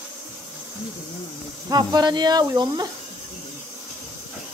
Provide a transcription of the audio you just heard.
Tha far ania ui awm.